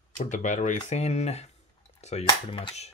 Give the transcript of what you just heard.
Put the batteries in, so you pretty much